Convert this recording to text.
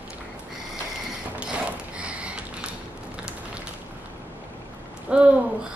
Oh.